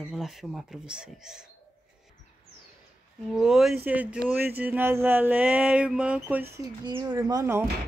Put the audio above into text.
Eu vou lá filmar pra vocês. Oi, Jesus de Nazaré, irmã conseguiu. Irmã não.